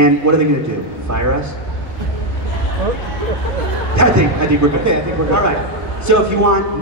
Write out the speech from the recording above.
And what are they going to do? Fire us? I think we're good. Okay, I think we're good. All right. So if you want.